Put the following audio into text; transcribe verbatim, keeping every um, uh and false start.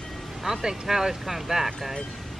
I don't think Tyler's coming back, guys.